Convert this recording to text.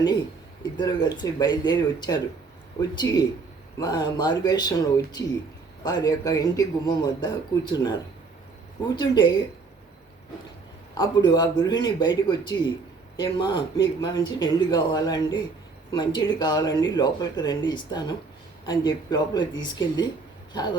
అని ఇద్దరు కలిసి బయలుదేరి వచ్చారు. వచ్చి మారువేషంలో వచ్చి వారి యొక్క ఇంటి గుమ్మం వద్ద కూర్చున్నారు. కూర్చుంటే అప్పుడు ఆ గృహిణి బయటకు వచ్చి, ఏమ్మా మీకు మంచి నీళ్ళు కావాలంటే, మంచినీళ్ళు కావాలండి, లోపలికి రండి ఇస్తాను అని చెప్పి లోపలికి తీసుకెళ్ళి.